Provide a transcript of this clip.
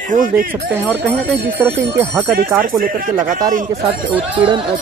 आक्रोश देख सकते हैं और कहीं ना कहीं जिस तरह से इनके हक अधिकार को लेकर के लगातार इनके साथ उत्पीड़न।